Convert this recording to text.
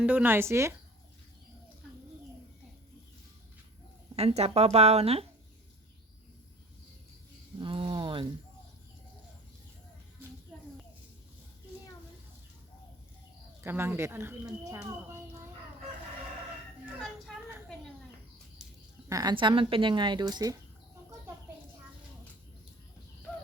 ดูหน่อยสิ อันจับเบาๆนะ โอ้น กำลังเด็ด อันที่มันช้ำออก มันช้ำมันเป็นยังไง อ่ะอันช้ำมันเป็นยังไงดูสิ มันก็จะเป็นช้ำไง